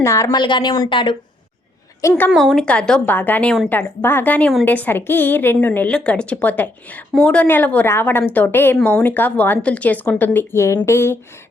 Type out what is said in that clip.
నార్మల్గానే ఉంటాడు. ఇంకా మౌనికతో బాగానే ఉంటాడు. బాగానే ఉండేసరికి 2 నెలలు గడిచిపోతాయి. మూడో నెల రావడంతో మౌనిక వాంతులు చేసుకుంటుంది. ఏంటి?